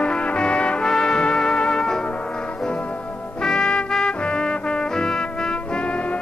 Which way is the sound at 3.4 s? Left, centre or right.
Centre.